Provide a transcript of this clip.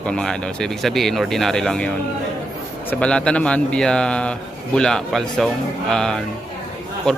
Mga idol. So ibig sabihin, ordinary lang yon. Sa Balata naman, via Bula, Palsong, 4.